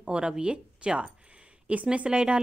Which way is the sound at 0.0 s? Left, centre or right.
Centre.